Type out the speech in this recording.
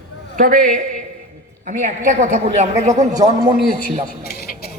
তবে আমি একটা কথা বলি, আমরা যখন জন্ম নিয়েছিলাম।